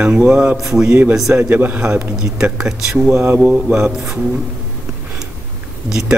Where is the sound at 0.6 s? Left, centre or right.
Centre.